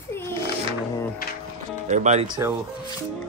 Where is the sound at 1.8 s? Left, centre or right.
Right.